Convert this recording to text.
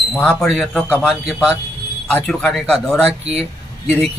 वहाँ पर जो तो कमान के पास आशूर खाने का दौरा किए। ये देखिए।